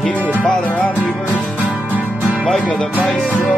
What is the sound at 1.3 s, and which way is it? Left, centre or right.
Music, right.